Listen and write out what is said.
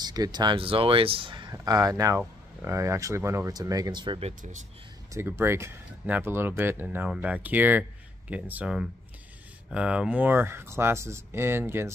Good times as always. Now, I actually went over to Megan's for a bit to take a break, nap a little bit, and now I'm back here getting some more classes in, getting